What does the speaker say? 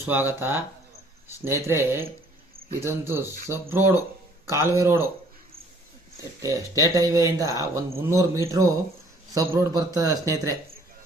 ಸ್ವಾಗತ ಸ್ನೇಹಿತರೆ. ಇದೊಂದು ಸಬ್ ರೋಡು, ಕಾಲುವೆ ರೋಡು. ಸ್ಟೇಟ್ ಹೈವೇಯಿಂದ ಒಂದು 300 ಮೀಟ್ರು ಸಬ್ ರೋಡ್ ಬರ್ತದೆ ಸ್ನೇಹಿತರೆ.